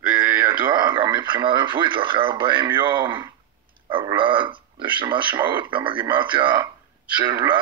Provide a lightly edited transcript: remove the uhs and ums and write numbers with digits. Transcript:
וידוע גם מבחינה רפואית, אחרי 40 יום הוולד, יש לו משמעות, גם הגימטריה של ולד.